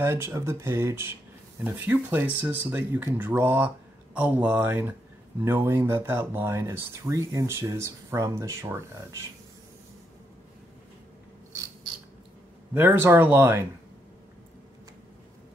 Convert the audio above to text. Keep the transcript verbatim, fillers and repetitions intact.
Edge of the page in a few places so that you can draw a line, knowing that that line is three inches from the short edge. There's our line.